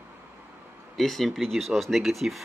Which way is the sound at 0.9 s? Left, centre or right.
Centre.